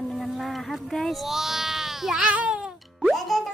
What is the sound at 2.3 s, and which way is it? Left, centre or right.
Music, centre.